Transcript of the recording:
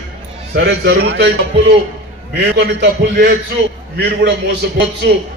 సరే, జరుగుతాయి తప్పులు, మేము కొన్ని తప్పులు చేయొచ్చు, మీరు కూడా మోసపోవచ్చు.